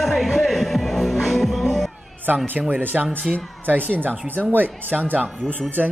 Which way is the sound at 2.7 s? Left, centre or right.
Right.